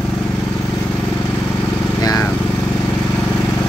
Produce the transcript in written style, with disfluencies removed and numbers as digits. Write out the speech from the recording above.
Yan.